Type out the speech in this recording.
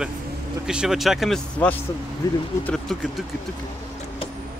Тук ще ви чакаме, с вас ще се видим утре тук, тук, тук.